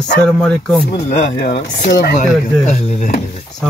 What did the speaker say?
السلام عليكم. بسم الله يا رب. السلام عليكم، أهلا أهلا.